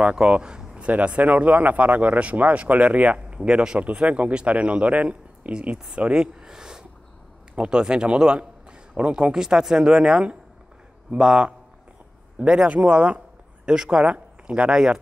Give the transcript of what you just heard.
Nafarroako zera zen orduan, Nafarroako erresuma, Euskal Herria gero sortu zen, konkistaren ondoren, hitz hori, autodefentsa moduan. Orduan, konkistatzen duenean, bere asmoa da euskara garai.